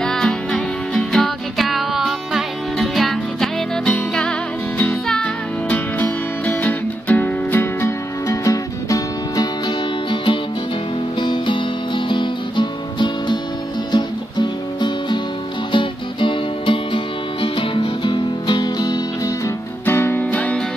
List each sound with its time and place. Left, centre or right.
0.0 s music: centre
5.7 s music: left
8.3 s music: left
10.0 s music: left
15.7 s music: left
19.9 s music: left